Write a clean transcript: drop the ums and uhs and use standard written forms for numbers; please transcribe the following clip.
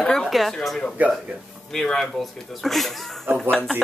Group gift. Go ahead, go. Me and Ryan both get this one. A onesie.